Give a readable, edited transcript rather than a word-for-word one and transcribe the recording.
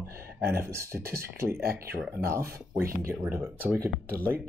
And if it's statistically accurate enough, we can get rid of it. So we could delete